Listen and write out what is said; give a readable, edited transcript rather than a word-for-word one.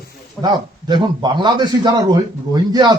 না, দেখুন, বাংলাদেশি যারা রোহিঙ্গা।